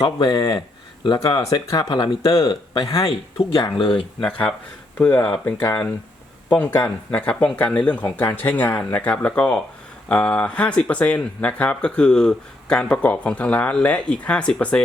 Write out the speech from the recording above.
ซอฟต์แวร์ แล้วก็เซตค่าพารามิเตอร์ไปให้ทุกอย่างเลยนะครับ เพื่อเป็นการป้องกันนะครับ ป้องกันในเรื่องของการใช้งานนะครับ แล้วก็ 50%นะครับก็คือการประกอบของทางร้านและอีก 50%